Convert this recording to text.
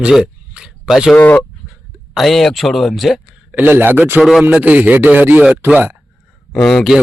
છે. પાછો અહીંયા એક છોડવો એમ છે, એટલે લાગત છોડવા એમ નથી, હેઠે હરી અથવા કે.